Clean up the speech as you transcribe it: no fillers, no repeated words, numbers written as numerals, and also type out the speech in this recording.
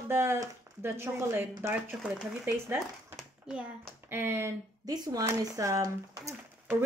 The chocolate, dark chocolate. Have you tasted that? Yeah. And this one is.